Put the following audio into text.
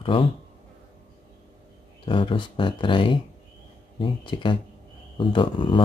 Chrome, terus baterai. Ini jika untuk